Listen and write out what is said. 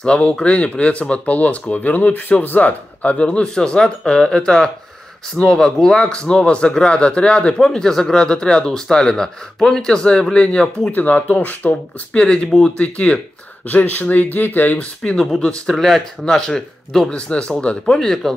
Слава Украине, привет всем от Полонского. Вернуть все взад. А вернуть все взад это снова ГУЛАГ, снова заградотряды. Помните заградотряды у Сталина? Помните заявление Путина о том, что спереди будут идти женщины и дети, а им в спину будут стрелять наши доблестные солдаты? Помните, как он